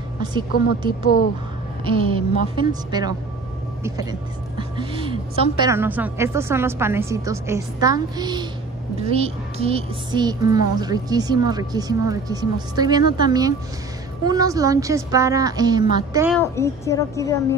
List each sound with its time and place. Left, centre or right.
0.2 s a woman's voice: centre
1.9 s a woman's voice: centre
16.3 s a woman's voice: centre